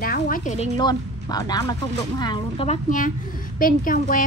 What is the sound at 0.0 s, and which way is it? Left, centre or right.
Speech, left.